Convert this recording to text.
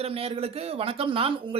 நேயர்களுக்கு வணக்கம். நான் உங்கள்